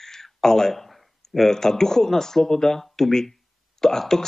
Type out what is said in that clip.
Ale tá duchovná sloboda, a to